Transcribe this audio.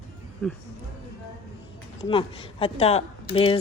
Hı. Tamam. Hatta beyaz.